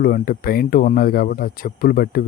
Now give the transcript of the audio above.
అంటే పెయింట్ ఉన్నది కాబట్టి ఆ చెప్పులు బట్టి.